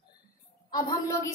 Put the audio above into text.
अब हम लोग।